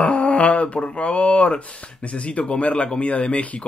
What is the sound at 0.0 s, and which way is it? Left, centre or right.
Speech, left.